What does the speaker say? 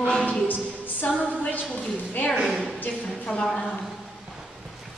Worldviews, some of which will be very different from our own.